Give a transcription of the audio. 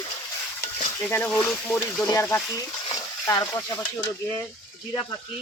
এখানে হলুদ, মরিচ, ধনিয়ার ফাঁকি, তার পাশাপাশি হলো গিয়ে জিরা ফাঁকি।